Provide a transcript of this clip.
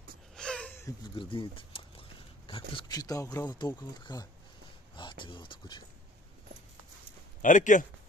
В градините. Как прескочи тази ограда толкова така? А, ти билото куче. Аре, ке!